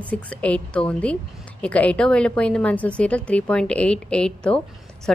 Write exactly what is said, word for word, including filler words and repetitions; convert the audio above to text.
Six ఎయిట్తో ఉంది. ఇక ఎటో వెళ్ళిపోయింది మనసు serial three point eight ఎయిట్తో. So.